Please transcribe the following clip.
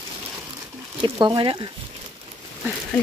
เก็บกองไว้แล้ว อัน